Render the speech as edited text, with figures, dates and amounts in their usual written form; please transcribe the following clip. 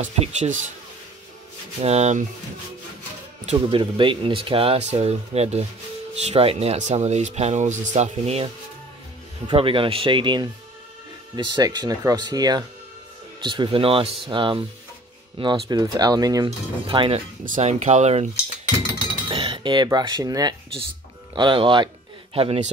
Pictures. Took a bit of a beat in this car, so we had to straighten out some of these panels and stuff in here. I'm probably going to sheet in this section across here just with a nice bit of aluminium and paint it the same colour and airbrush in that. Just I don't like having this.